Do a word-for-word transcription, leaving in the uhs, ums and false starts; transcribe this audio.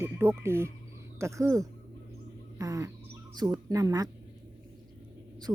ดกดี ก็คือ อ่าสูตรน้ำหมัก